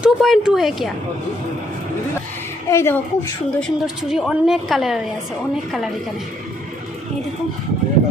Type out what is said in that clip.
2.2 है क्या? এই দেখো, খুব সুন্দর সুন্দর চুড়ি, অনেক কালারের আছে, অনেক কালার এখানে। এই দেখো।